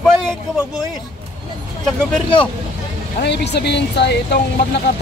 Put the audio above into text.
Bayad ko magbuhis sa gobyerno. Anong ibig sabihin sa itong Magna Carta?